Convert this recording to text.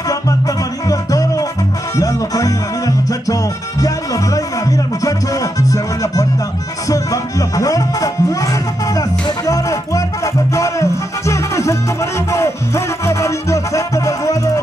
Llama Tamarindo el toro. Ya lo trae en la mira el muchacho. Ya lo trae en la mira el muchacho. Se va en la puerta. Se va a la puerta. Puerta, señores, puerta, señores. Y este es el tamarindo. El tamarindo al centro del ruedo.